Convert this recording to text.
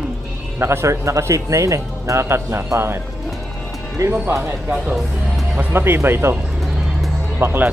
Naka-shape na yun eh. Naka-cut na, pangit. Hindi naman pangit, kaso mas matibay ito. Baklas.